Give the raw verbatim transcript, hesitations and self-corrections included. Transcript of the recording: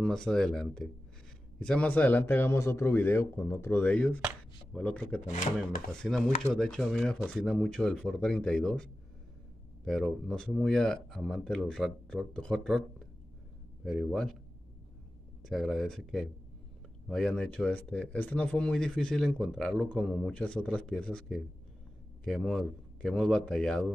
Más adelante. Quizá más adelante hagamos otro video con otro de ellos. O el otro que también me, me fascina mucho. De hecho, a mí me fascina mucho el Ford treinta y dos. Pero no soy muy a, amante de los rat, rod, hot rod. Pero igual, se agradece que lo hayan hecho este. Este no fue muy difícil encontrarlo como muchas otras piezas que, que hemos, que hemos batallado.